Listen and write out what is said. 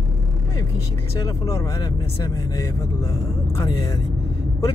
المهم كاين شي 3000 ولا 4000 نسمه هنايا في هذه القرية هذه.